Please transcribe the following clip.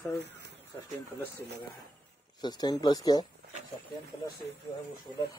Sir sustain plus से लगा है। सस्टेन प्लस क्या है? सस्टेन प्लस एक जो है वो सोलर।